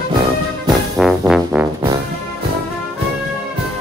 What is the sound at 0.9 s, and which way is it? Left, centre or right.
Trombone, centre.